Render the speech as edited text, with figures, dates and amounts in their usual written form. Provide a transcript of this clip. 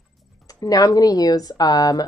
Now I'm going to use